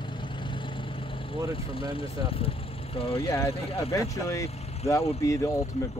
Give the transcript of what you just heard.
What a tremendous effort. So yeah, I think eventually that would be the ultimate goal.